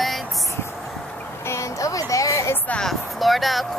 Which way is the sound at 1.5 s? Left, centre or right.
Left.